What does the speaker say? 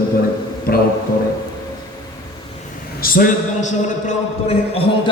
করে, প্রাউড করে। সৈয়দ বংশ হলে প্রাউড করে, অহংকার।